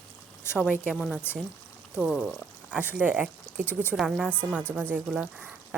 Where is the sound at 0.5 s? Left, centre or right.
Centre.